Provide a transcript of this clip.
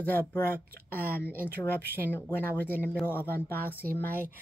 The abrupt interruption when I was in the middle of unboxing my